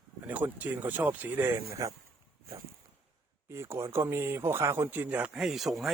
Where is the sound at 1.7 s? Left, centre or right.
Right.